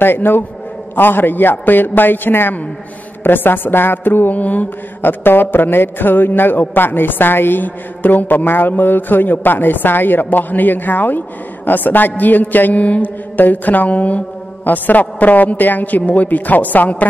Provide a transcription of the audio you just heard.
តិនោះអស់រយៈពេល3ឆ្នាំ ព្រះសាស្តាទ្រង់តតប្រណេតឃើញនៅឧបនិស្ស័យ ទ្រង់ប្រមាលមើលឃើញឧបនិស្ស័យរបស់នាងហើយ ស្ដេចយាងចេញទៅក្នុងស្រុកព្រមទាំងជាមួយភិក្ខុសង្ឃ។